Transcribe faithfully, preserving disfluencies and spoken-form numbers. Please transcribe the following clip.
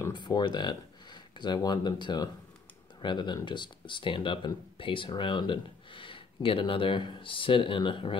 Them for that, because I want them to, rather than just stand up and pace around and get another sit in.